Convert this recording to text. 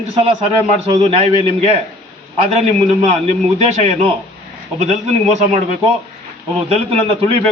8 ಸಲ ಸರ್ವೆ ಮಾಡಿಸೋದು ನ್ಯಾಯವೇ ನಿಮಗೆ? ಆದರೆ ನಿಮ್ಮ ಉದ್ದೇಶ ಏನು? ಒಬ್ಬ ದಲಿತನಿಗೆ ಮೋಸ ಮಾಡಬೇಕು, ಒಬ್ಬ ದಲಿತನನ್ನು ತುಳಿಬೇಕು.